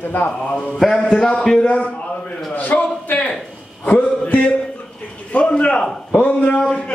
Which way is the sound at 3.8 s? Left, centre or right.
Left.